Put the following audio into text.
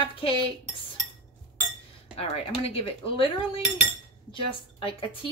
Cupcakes. All right, I'm going to give it literally just like a